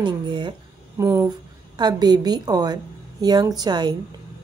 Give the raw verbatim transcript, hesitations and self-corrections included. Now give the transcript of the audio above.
Meaning है move a baby or young child.